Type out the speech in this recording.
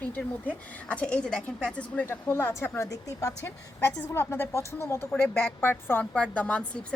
প্রিন্টের মধ্যে। আচ্ছা, এই যে দেখেন প্যাচেসগুলো, এটা খোলা আছে, আপনারা দেখতেই পাচ্ছেন। প্যাচেসগুলো আপনাদের পছন্দ মতো করে back part, front part, দামান, স্লিভসে।